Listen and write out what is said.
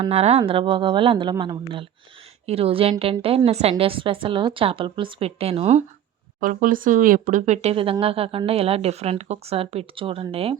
అన్నారా? అందరూ బాగోవాలి, అందులో మనం ఉండాలి. ఈరోజు ఏంటంటే నేను సండే స్పెషల్ చేపల పులుసు పెట్టాను. చేపల పులుసు ఎప్పుడు పెట్టే విధంగా కాకుండా ఇలా డిఫరెంట్గా ఒకసారి పెట్టి చూడండి.